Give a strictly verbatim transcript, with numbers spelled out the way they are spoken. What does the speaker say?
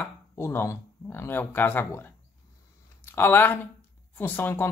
ou não. Não é o caso agora. Alarme, função encontrada.